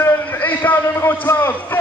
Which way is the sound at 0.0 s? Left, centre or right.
Left.